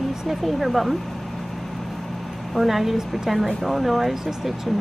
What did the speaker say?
Are you sniffing her bum? Oh, now you just pretend like, oh no, I was just itching.